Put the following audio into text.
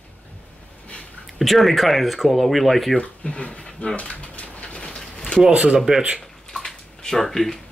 But Jeremy Cunnings is cool, though. We like you. Yeah. Who else is a bitch? Sharpie.